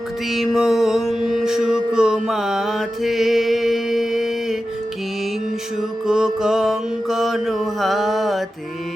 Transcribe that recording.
রক্তিম শুক মাথে কিংশুক কঙ্কন হাতে।